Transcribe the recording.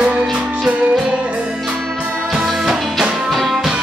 Say.